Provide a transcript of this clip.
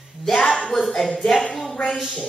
That was a declaration.